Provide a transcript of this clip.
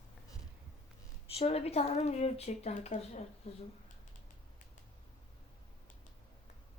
Şöyle bir tane video çekti arkadaşlar kızım.